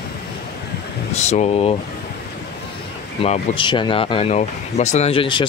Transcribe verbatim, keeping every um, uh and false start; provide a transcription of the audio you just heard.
So, mabot siya na ano, basta nandyan siya.